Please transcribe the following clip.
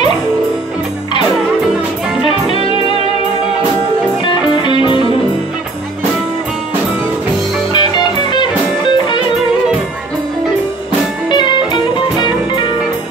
(no speech)